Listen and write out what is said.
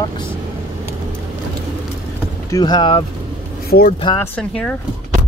Do have FordPass in here.